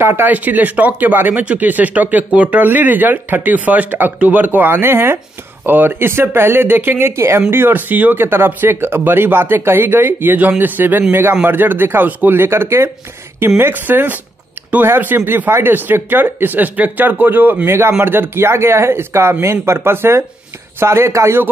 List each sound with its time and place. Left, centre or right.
0.0 s speech: right